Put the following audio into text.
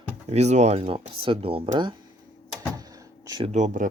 Візуально все добре. Чи добре?